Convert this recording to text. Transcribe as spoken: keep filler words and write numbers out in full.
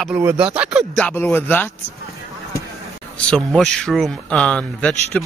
Dabble with that. I could dabble with that. Some mushroom and vegetable.